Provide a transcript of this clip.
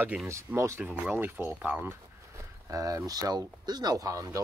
Bargains. Most of them were only £4. So there's no harm done.